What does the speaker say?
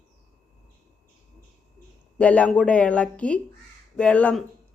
ഇതെല്ലാം കൂടെ ഇളക്കി വെള്ളം.